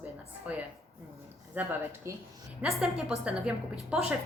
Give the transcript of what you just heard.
Na swoje zabaweczki. Następnie postanowiłam kupić poszewkę.